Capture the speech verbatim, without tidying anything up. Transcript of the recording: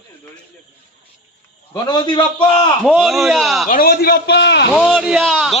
Ganapati Bappa Moriya! Ganapati Bappa Moriya!